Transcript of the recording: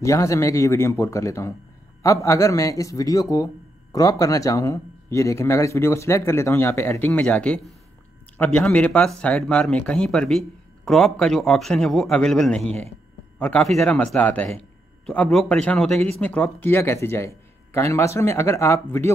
यहाँ से मैं ये वीडियो इंपोर्ट कर लेता हूँ। अब अगर मैं इस वीडियो को क्रॉप करना चाहूँ, ये देखें, मैं अगर इस वीडियो को सिलेक्ट कर लेता हूँ यहाँ पे एडिटिंग में जाके, अब यहाँ मेरे पास साइड बार में कहीं पर भी क्रॉप का जो ऑप्शन है वो अवेलेबल नहीं है और काफ़ी ज़्यादा मसला आता है। तो अब लोग परेशान होते हैं कि इसमें क्रॉप किया कैसे जाए। काइनमास्टर में अगर आप वीडियो